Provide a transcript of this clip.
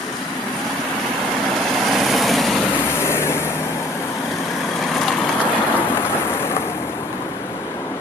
(no speech)